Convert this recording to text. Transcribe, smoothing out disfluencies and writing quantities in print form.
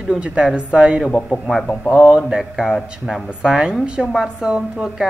ដួងជតារិស័យរបស់ពុកម៉ែបងប្អូនដែលកើតឆ្នាំម្សាញ់ខ្ញុំបាទសូមធ្វើការ។